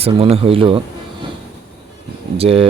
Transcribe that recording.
মনে হইল যে।